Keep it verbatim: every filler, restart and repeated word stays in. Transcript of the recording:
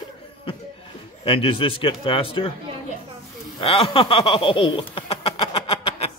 And does this get faster? Yeah. Ow!